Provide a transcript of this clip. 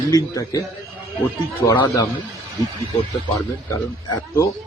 বিল্ডিংটাকে অতি চড়া দামে বিক্রি করতে পারবেন, কারণ এত।